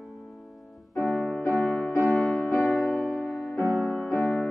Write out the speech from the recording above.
(no speech)